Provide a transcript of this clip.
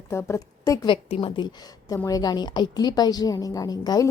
प्रत्येक व्यक्तीमधील. त्यामुळे गाणी ऐकली पाहिजे आणि गाणी गायली.